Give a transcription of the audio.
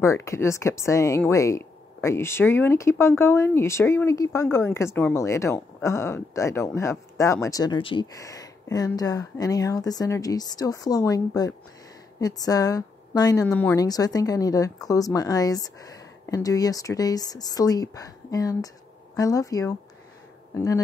Bert just kept saying, wait, are you sure you want to keep on going? You sure you want to keep on going? Because normally I don't have that much energy. And anyhow, this energy is still flowing, but it's 9 in the morning, so I think I need to close my eyes and do yesterday's sleep. And I love you. I'm going to